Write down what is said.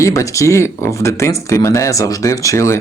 І батьки в дитинстві мене завжди вчили.